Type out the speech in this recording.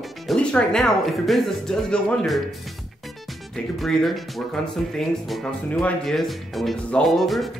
At least right now, if your business does go under, take a breather, work on some things, work on some new ideas, and when this is all over,